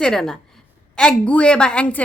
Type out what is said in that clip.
না, একগুয়ে বা।